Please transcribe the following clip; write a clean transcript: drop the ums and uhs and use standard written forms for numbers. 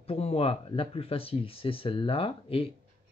Pour moi, la plus facile, c'est celle-là. Et